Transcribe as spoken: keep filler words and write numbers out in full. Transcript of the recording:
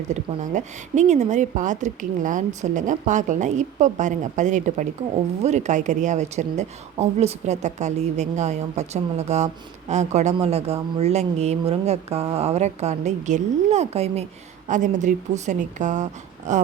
எடுத்துகிட்டு போனாங்க. நீங்கள் இந்த மாதிரி பார்த்துருக்கீங்களான்னு சொல்லுங்கள். பார்க்கலனா இப்போ பாருங்கள், பதினெட்டு படிக்கும் ஒவ்வொரு காய்கறியாக வச்சுருந்து அவ்வளோ சூப்பராக தக்காளி, வெங்காயம், பச்சை மிளகா, கொடை மிளகா, முள்ளங்கி, முருங்கைக்காய், அவரைக்காண்டு எல்லா காயுமே, அதே மாதிரி பூசணிக்காய்.